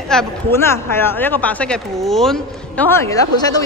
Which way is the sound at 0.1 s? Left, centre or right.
Centre.